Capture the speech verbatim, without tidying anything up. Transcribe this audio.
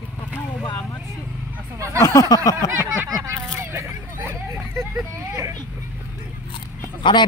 TikToknya loba amat sih. Kade.